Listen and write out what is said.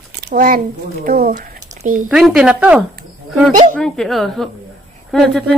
1, 2, 3. 20 na to. Sunod sa 20, oh. Sunod sa